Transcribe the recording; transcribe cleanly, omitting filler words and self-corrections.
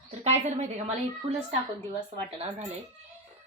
तर काय झालं माहिती आहे का, मला हे फुलंच टाकून देऊ असं वाटेना झालंय.